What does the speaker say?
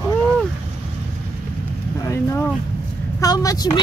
Oh, I know. How much?